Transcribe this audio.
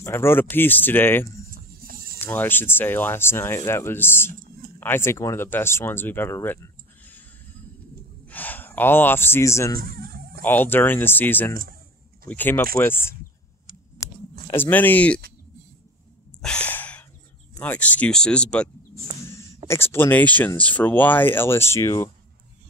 I wrote a piece today, well, I should say last night, that was, I think, one of the best ones we've ever written. All off season, all during the season, we came up with as many, not excuses, but explanations for why LSU